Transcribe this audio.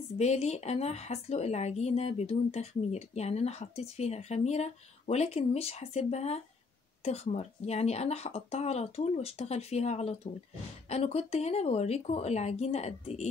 بالنسبة لي أنا هسلق العجينة بدون تخمير، يعني أنا حطيت فيها خميرة ولكن مش هسيبها تخمر، يعني أنا هقطعها على طول واشتغل فيها على طول. أنا كنت هنا بوريكم العجينة قد إيه.